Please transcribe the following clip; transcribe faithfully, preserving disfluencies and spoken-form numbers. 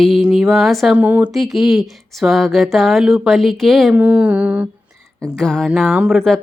శ్రీనివాసమూర్తికి స్వాగతాలు పలికేము. గానామృత.